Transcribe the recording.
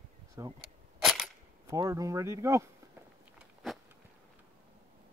So forward and ready to go.